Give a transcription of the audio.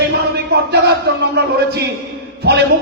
মানবিক মর্যাদার জন্য আমরা লড়েছি। ফলে।